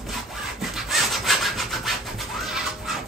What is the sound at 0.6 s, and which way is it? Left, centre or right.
Rub, centre.